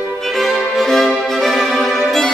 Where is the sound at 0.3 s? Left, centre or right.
Centre.